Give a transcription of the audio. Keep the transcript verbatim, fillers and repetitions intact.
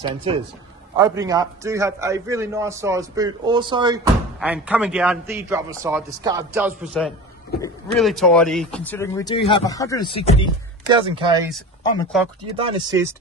Sensors. Opening up, do have a really nice size boot also, and coming down the driver's side, this car does present really tidy, considering we do have a hundred and sixty thousand Ks on the clock with your lane assist.